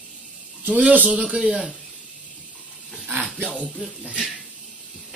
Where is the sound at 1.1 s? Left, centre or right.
Right.